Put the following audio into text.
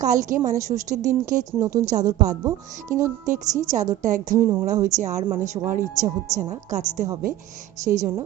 কালকে মানে ষষ্ঠীর দিনকে নতুন চাদর পাতবো, কিন্তু দেখছি চাদরটা একদমই নোংরা হয়েছে, আর মানে শোয়ার ইচ্ছা হচ্ছে না, কাচতে হবে সেই জন্য।